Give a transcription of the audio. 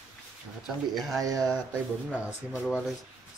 Trang bị hai tay bấm là Shimano.